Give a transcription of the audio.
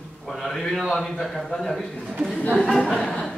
Quan arribin a la nit de Cap d'Any, avisin.